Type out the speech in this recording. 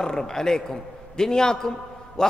عليكم دنياكم.